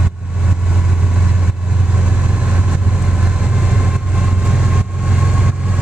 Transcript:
(no speech)